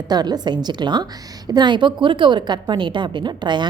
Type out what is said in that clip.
மெத்தடில் செஞ்சுக்கலாம். இது நான் இப்போ குறுக்க ஒரு கட் பண்ணிட்டேன் அப்படின்னா.